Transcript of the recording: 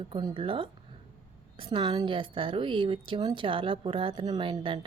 కుండలో స్నానం చేస్తారు. ఈ ఉత్సవం చాలా పురాతనమైనదంట.